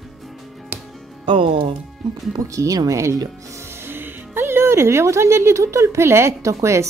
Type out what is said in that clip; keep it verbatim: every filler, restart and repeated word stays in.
Oh, un, un pochino meglio. Allora, dobbiamo togliergli tutto il peletto a questo.